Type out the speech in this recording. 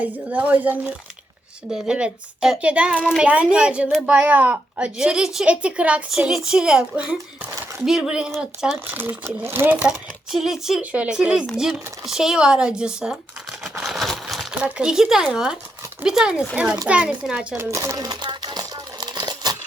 Acılı. O yüzden şu dedik. Evet. Türkiye'den ama Meksika acılı bayağı acı. Çili Eti krak. Çili çili. Bir brain rot çili çili. Neyse. Çili çili. Şöyle çili şey var acısı. Bakın. İki tane var. Bir tanesini Evet, bir açalım. tanesini açalım. Çünkü.